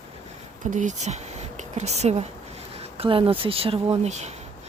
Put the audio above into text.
Подивіться, яке красиве клен оцей червоний.